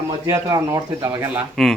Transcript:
ನಮ್ಮ ಅಜ್ಜಿ ಹತ್ರ ನೋಡ್ತಿದ್ದೆ ಅವಾಗೆಲ್ಲ.